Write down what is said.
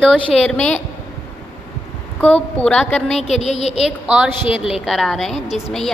दो शेर में को पूरा करने के लिए ये एक और शेर लेकर आ रहे हैं जिसमें ये।